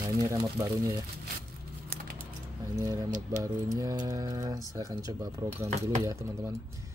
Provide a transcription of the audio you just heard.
Nah, ini remote barunya ya. Nah, ini remote barunya. Saya akan coba program dulu ya teman-teman.